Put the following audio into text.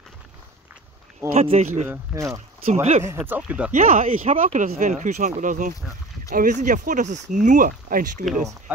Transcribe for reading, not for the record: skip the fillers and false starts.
Und, tatsächlich. Ja. Zum Glück. Hättest auch gedacht. Ja, ich habe auch gedacht, es wäre ein Kühlschrank oder so. Ja. Aber wir sind ja froh, dass es nur ein Stuhl ist.